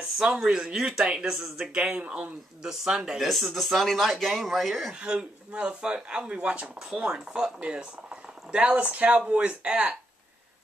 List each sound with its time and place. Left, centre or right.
0.2 s speech: centre
1.8 s speech: centre
2.6 s speech: centre
5.0 s speech: centre